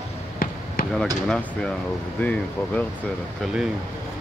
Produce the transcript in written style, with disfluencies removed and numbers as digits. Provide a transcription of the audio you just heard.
בניין הגימנסיה, העובדים, רחוב הרצל, הדקלים.